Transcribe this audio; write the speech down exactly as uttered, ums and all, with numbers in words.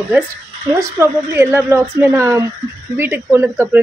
August. Most probably எல்லா வ்ளாக்ஸுமே நான் வீட்டுக்கு போனதுக்கப்புறம்.